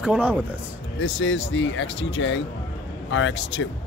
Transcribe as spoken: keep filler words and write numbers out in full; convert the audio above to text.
Going on with this? This is the X T J R X two.